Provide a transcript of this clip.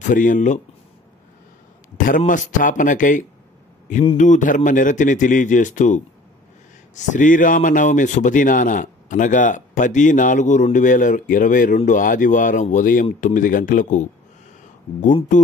ఆధ్వర్యంలో ధర్మస్థాపనకై హిందూ ధర్మ నిరతిని తెలియజేస్తూ శ్రీరామనవమి శుభదినాన అనగా 10/4/2022 ఆదివారం ఉదయం 9 గంటలకు గుంటూరు.